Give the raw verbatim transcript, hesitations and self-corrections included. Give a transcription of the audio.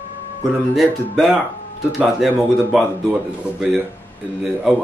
كنا بنلاقيها بتتباع، تطلع تلاقيها موجودة في بعض الدول الأوروبية اللي أو.